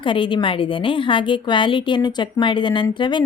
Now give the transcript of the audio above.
ಖರೀದಿ ಮಾಡಿದ್ದೇನೆ. ಹಾಗೆ ಕ್ವಾಲಿಟಿಯನ್ನು ಚೆಕ್ ಮಾಡಿದ ನಂತರವೇ.